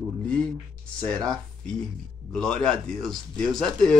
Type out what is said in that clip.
Lhe será firme. Glória a Deus. Deus é Deus.